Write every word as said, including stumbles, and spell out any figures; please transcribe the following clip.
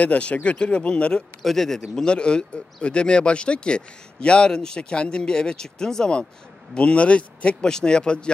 BEDAŞ'a götür ve bunları öde dedim. Bunları ö- ödemeye başla ki yarın işte kendin bir eve çıktığın zaman bunları tek başına yap-